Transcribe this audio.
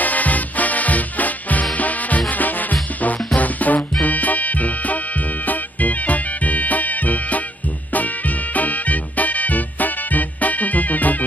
(no speech)